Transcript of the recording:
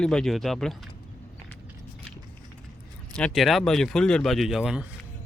બાજુ હતા આપણે, અત્યારે આ બાજુ ફુલઝર બાજુ જવાનું.